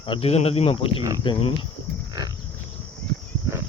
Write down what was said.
અડધી તો નદીમાં પહોંચી ગઈ પ્રેમીની.